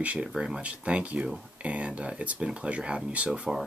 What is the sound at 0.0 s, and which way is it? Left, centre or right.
Speech, centre.